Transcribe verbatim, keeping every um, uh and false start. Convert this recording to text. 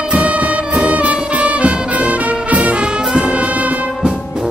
(no speech)